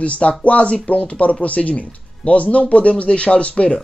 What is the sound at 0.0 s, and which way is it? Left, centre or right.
Speech, left.